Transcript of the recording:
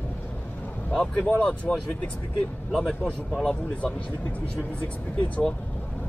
Après voilà, tu vois, je vais t'expliquer. Là maintenant, je vous parle à vous les amis, je vais vous expliquer, tu vois.